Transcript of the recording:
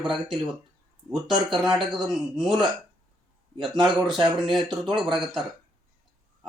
ಬರಾಕತ್ತಿಲ್ಲ ಇವತ್ತು. ಉತ್ತರ ಕರ್ನಾಟಕದ ಮೂಲ ಯತ್ನಾಳ್ ಗೌಡ್ರ ಸಾಹೇಬ್ರ ನೇತೃತ್ವದೊಳಗೆ ಬರಾಕತ್ತಾರ.